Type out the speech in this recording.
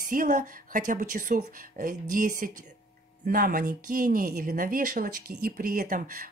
Села хотя бы часов 10 на манекене или на вешалочке, и при этом